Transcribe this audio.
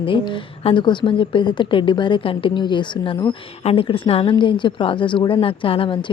అందుకోసం అని చెప్పేసి అయితే టెడ్డీ బారే కంటిన్యూ చేస్తున్నాను. అండ్ ఇక్కడ స్నానం చేయించే ప్రాసెస్ కూడా నాకు చాలా మంచిగా.